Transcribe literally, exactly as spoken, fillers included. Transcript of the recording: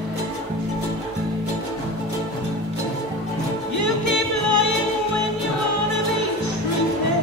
You keep lying when you wanna be truthful.